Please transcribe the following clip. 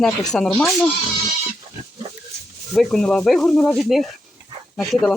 Снепи все нормально. Викинула, вигорнула від них, накидала.